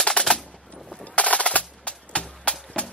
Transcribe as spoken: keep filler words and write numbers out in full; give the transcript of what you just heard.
(no speech)